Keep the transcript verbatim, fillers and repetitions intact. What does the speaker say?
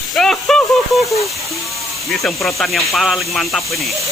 Ini semprotan yang paling mantap ini.